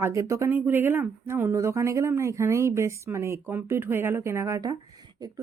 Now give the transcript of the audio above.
আগের দোকানেই ঘুরে গেলাম না অন্য দোকানে গেলাম না, এখানেই বেশ মানে কমপ্লিট হয়ে গেল কেনাকাটা। একটু।